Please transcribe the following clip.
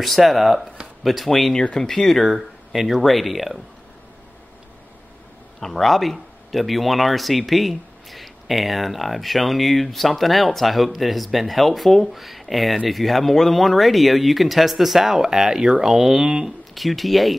Setup between your computer and your radio. I'm Robbie, W1RCP, and I've shown you something else I hope that has been helpful. And if you have more than one radio, you can test this out at your own QTH.